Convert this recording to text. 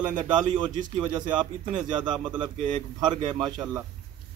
अंदर डाली और जिसकी वजह से आप इतने ज़्यादा मतलब कि एक भर गए माशाल्लाह?